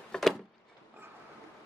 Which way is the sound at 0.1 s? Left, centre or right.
Centre.